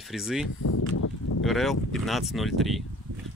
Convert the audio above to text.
Фрезы RL 1503.